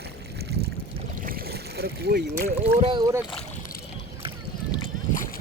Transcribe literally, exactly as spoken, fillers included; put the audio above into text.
ওরা কই? ওরা ওরা।